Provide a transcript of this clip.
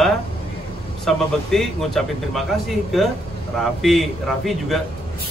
Sama Bekti ngucapin terima kasih ke Raffi. Raffi juga.